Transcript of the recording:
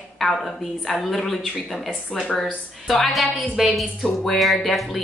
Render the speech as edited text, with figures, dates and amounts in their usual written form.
Out of these. I literally treat them as slippers. So I got these babies to wear definitely.